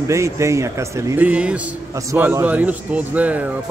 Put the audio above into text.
Também tem a Castellini. Isso, a sua Vale do Arinos todos, né?